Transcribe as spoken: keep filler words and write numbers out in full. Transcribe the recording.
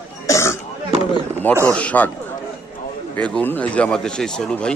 মটর শাক, বেগুন, এই যে আমাদের সেই সলু ভাই।